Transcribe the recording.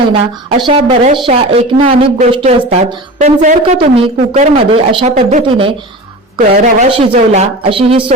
ना, अशा बऱ्याचशा एक ना अनेक गोष्टी असतात. पण जर का तुम्ही कुकरमध्ये अशा पद्धतीने रवा शिजवला, अशी ही.